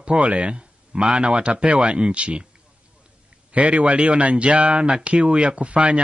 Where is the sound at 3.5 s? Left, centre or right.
Right.